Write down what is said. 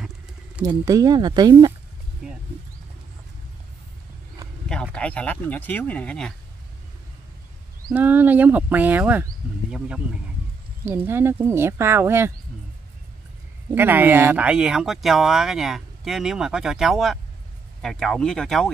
Nhìn tía là tím đó. Cái hột cải xà lách nó nhỏ xíu này nè cả nhà. Nó giống hột mè quá. Ừ, giống mè. Nhìn thấy nó cũng nhẹ phao ha. Ừ. Cái này tại vì không có cho cả nhà, chứ nếu mà có cho chấu á, xào trộn với cho chấu.